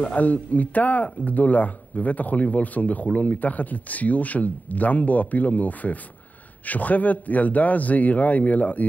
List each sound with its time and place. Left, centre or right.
0.0 s speech: left